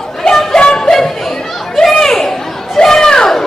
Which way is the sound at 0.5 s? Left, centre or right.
Left.